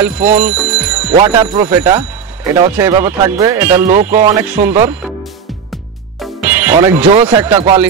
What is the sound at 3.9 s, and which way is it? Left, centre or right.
Speech, right.